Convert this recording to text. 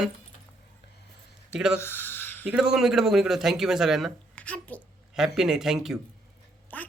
इकडे बघ, इकडे बघून, इकडे बघून, इकडे. Thank you पण सगळ्यांना. हॅपी. हॅपी नाही, thank you.